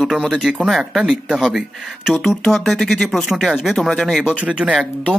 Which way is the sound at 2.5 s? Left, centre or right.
Centre.